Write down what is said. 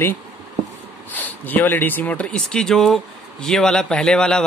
ये वाली DC motor, इसकी जो ये वाला पहले वाला।